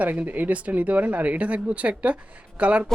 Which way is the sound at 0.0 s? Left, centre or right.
Right.